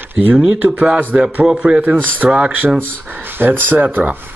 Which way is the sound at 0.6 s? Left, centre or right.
Right.